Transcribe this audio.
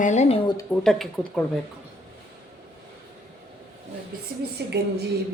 ಮೇಲೆ ನೀವು ಊಟಕ್ಕೆ ಕೂತ್ಕೊಳ್ಬೇಕು. ಬಿಸಿ ಬಿಸಿ ಗಂಜಿ.